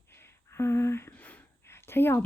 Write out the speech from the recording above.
아, 저희